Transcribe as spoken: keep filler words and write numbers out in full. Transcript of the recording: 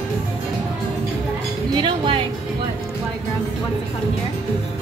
You know why what why Gramps wants to come here?